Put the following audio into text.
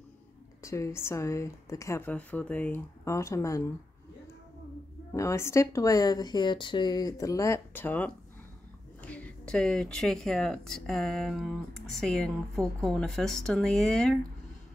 to sew the cover for the ottoman. Now I stepped away over here to the laptop to check out seeing Four Corner Fist in the air.